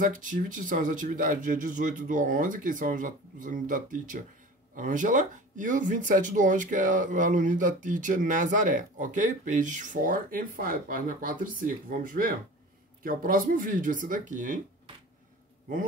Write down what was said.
Activities são as atividades do dia 18 do 11, que são os alunos da teacher Angela, e o 27 do 11, que é o aluno da teacher Nazaré, ok? Pages 4 and 5, página 4 e 5. Vamos ver? Que é o próximo vídeo esse daqui, hein? Vamos.